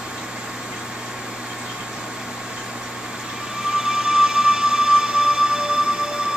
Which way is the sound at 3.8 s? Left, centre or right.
Centre.